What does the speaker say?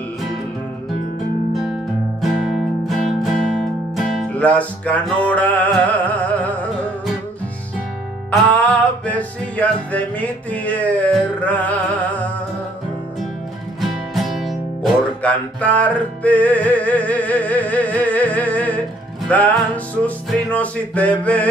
Las canoras, avecillas de mi tierra, por cantarte dan sus trinos y te